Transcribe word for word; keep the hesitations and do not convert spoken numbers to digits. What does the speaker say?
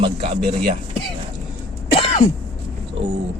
Magkaaberya. Yan. So,